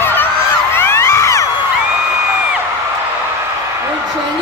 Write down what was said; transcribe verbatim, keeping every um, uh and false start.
We're